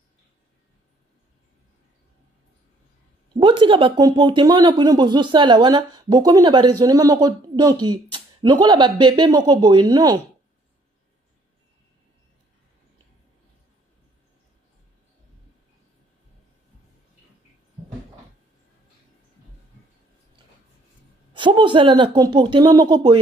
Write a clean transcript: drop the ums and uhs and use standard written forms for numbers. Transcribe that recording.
Botika bacomportement wana bino bozosala wana, bokomi na baraisonnement moko donc lokola babebe moko boye. Non. Fo bozala na comportement moko boye.